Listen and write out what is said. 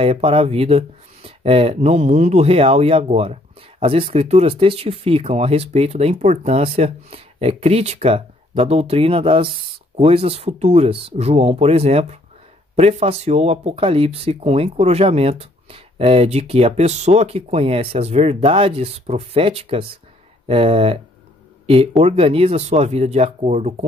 É para a vida no mundo real e agora. As Escrituras testificam a respeito da importância crítica da doutrina das coisas futuras. João, por exemplo, prefaciou o Apocalipse com o encorajamento de que a pessoa que conhece as verdades proféticas e organiza sua vida de acordo com